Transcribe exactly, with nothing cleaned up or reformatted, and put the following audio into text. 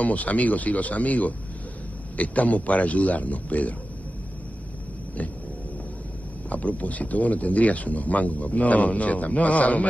Somos amigos y los amigos estamos para ayudarnos, Pedro. ¿Eh? A propósito, vos no tendrías unos mangos para prestarme, No, no, tan pasado. no, No.